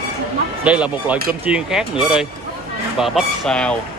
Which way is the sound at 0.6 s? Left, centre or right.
Centre.